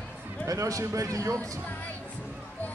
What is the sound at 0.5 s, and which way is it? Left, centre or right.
Speech, right.